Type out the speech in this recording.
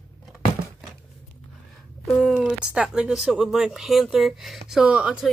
Ooh, it's that Lego set with Black Panther. So I'll tell